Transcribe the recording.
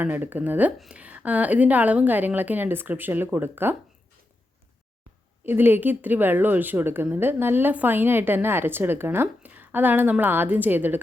എടുക്കുന്നത്. ഇതിന്റെ അളവും കാര്യങ്ങളൊക്കെ ഞാൻ ഡിസ്ക്രിപ്ഷനിൽ കൊടുക്കാം. ഇതിലേക്ക് ഇത്തിരി വെള്ളം ഒഴിച്ചു കൊടുക്കുന്നുണ്ട്. നല്ല ഫൈനായിട്ട് തന്നെ അരച്ചെടുക്കണം. അതാണ് നമ്മൾ ആദ്യം ചെയ്തെടുക്കുന്നത്.